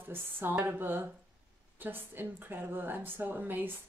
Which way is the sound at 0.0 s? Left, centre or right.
Right.